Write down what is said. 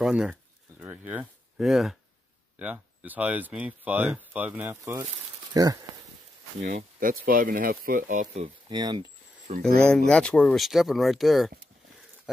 On there. Is it right here? Yeah. Yeah, as high as me, 5.5 foot. Yeah. You know, that's 5.5 foot off of hand from And then that's where we were stepping right there.